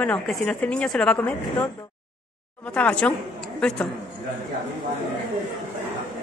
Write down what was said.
Bueno, que si no este niño se lo va a comer todo. ¿Cómo está, gachón? Esto.